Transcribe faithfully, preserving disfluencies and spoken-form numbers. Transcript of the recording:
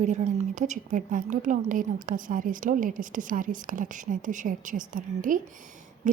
వీడియోలో నేను మీతో చిక్పేట్ బెంగళూరులో ఉండే నవికా శారీస్లో లేటెస్ట్ శారీస్ కలెక్షన్ అయితే షేర్ చేస్తానండి.